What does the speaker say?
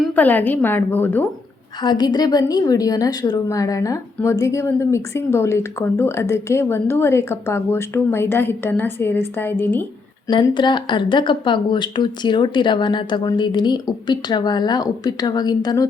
ಸಿಂಪಲಾಗಿ ಮಾಡಬಹುದು. ಹಾಗಿದ್ರೆ ಬನ್ನಿ ವಿಡಿಯೋನ ಶುರು ಮಾಡೋಣ. ಮೊದಲಿಗೆ ಒಂದು ಮಿಕ್ಸಿಂಗ್ ಬೌಲ್ ಇಟ್ಕೊಂಡು ಅದಕ್ಕೆ 1.5 ಕಪ್ ಆಗುವಷ್ಟು ಮೈದಾ ಹಿಟ್ಟನ್ನು ಸೇರಿಸ್ತಾ ಇದ್ದೀನಿ. ನಂತರ ಅರ್ಧ ಕಪ್ ಆಗುವಷ್ಟು ಚಿರೋಟಿ ರವಾನ ತಗೊಂಡಿದ್ದೀನಿ. ಉಪ್ಪಿಟ್ಟು ರವೆ ಅಲ್ಲ, ಉಪ್ಪಿಟ್ಟು ರವೆಗಿಂತನೂ.